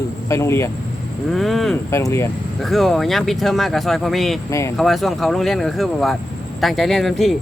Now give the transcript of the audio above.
ไปโรงเรียน ไปโรงเรียน ก็คือว่ายามปิดเทอมมาก็ซอยพ่อแม่ แม่น เขาว่าช่วงเขาโรงเรียนก็คือแบบว่าตั้งใจเรียนเต็มที่